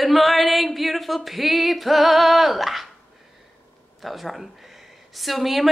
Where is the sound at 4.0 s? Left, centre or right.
Centre.